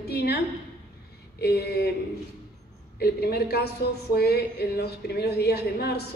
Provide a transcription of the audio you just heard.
Argentina. El primer caso fue en los primeros días de marzo.